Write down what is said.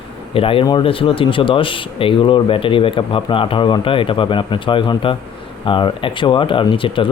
এর আগের মডেলটা ছিল 310, এইগুলোর ব্যাটারি ব্যাকআপ আপনার 18 ঘন্টা, এটা পাবেন আপনার 6 ঘন্টা আর 100 ওয়াট। আর নিচেরটা হলো